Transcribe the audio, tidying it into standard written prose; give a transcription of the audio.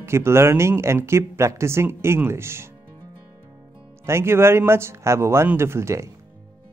Keep learning and keep practicing English. Thank you very much. Have a wonderful day.